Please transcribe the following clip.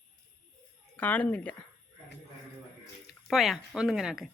കാണുന്നില്ല. പോയാ ഒന്നിങ്ങനെ ആക്ക്.